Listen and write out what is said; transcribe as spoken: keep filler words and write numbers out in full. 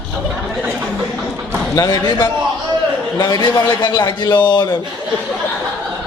นั่งไอ้ที่บาง นั่งไอ้ที่บางเลยข้างหลังกิโลเลย